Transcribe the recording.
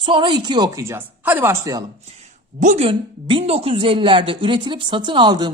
Sonra 2'yi okuyacağız. Hadi başlayalım. Bugün 1950'lerde üretilip satın aldığım